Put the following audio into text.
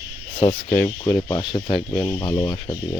Subscribe করে পাশে থাকবেন, ভালোবাসা দিবেন।